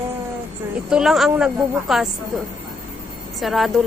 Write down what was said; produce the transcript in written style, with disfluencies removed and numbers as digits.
Ito lang ang nagbubukas. Sarado.